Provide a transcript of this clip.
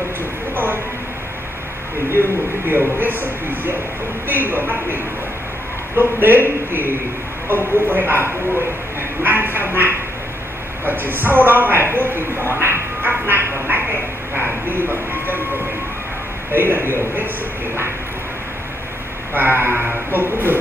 Chủ cũ tôi thì như một cái điều hết sức kỳ diệu, không tin vào mắt mình. Lúc đến thì ông cụ hay bà cụ ấy lại mang theo nạng, và chỉ sau đó vài phút thì bỏ nạng, cắp nạng vào nách ấy và đi bằng hai chân của mình. Đấy là điều hết sức kỳ lạ. Và tôi cũng được.